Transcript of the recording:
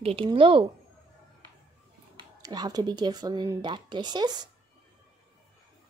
Getting low. I have to be careful in that places.